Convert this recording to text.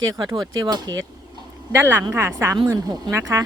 เจขอโทษเจว่าเพจ ด้านหลังค่ะ36,000นะคะ